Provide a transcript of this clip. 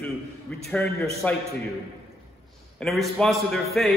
To return your sight to you." And in response to their faith,